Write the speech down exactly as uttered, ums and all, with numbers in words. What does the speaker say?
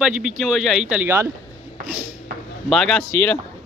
De biquinho hoje aí, tá ligado? Bagaceira.